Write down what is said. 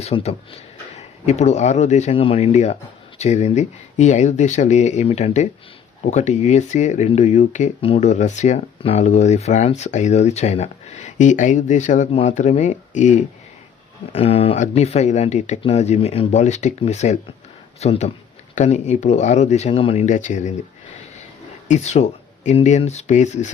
సొంతం. ఇప్పుడు ఆరో దేశంగా మన ఇండియా చేరింది. ఈ ఐదు దేశాలు ఏమిటంటే, ఒకటి యుఎస్ఏ, రెండు యూకే, మూడు రష్యా, నాలుగోది ఫ్రాన్స్, ఐదోది చైనా. ఈ ఐదు దేశాలకు మాత్రమే ఈ అగ్ని 5 ఇలాంటి technology ballistic missile సొంతం. కానీ ఇప్పుడు ఆరో దేశంగా మన ఇండియా చేరింది. ISRO, Indian space.